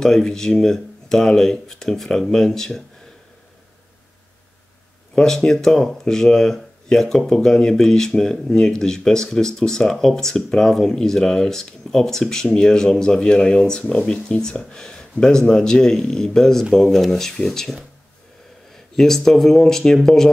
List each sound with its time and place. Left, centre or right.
0.0 s speech: centre
5.1 s speech: centre